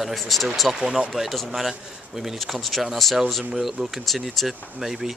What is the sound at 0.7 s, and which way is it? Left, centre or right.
Speech, centre.